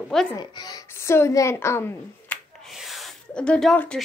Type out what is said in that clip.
Wasn't. So then, the doctor